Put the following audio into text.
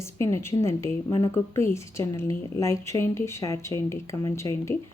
Recipe నచ్చిందంటే మన cook to easy ఛానల్ని లైక్ చేయండి, షేర్ చేయండి, కమెంట్ చేయండి.